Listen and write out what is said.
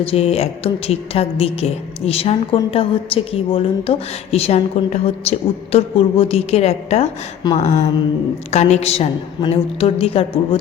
যে একদম ঠিকঠাক দিকে। ঈশান কোণটা হচ্ছে কি বলুন তো? ঈশান কোণটা হচ্ছে উত্তর পূর্ব দিকের একটা কানেকশান, মানে উত্তর দিক আর পূর্ব।